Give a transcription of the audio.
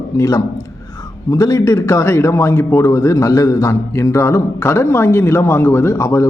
நிலம். முதலீட்டிற்காக இடம் வாங்கி போடுவது நல்லதுதான் என்றாலும் கடன் வாங்கி நிலம் வாங்குவது அவ்வளவு.